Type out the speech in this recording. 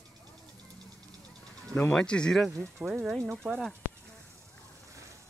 No manches, ir así pues, ay, no para.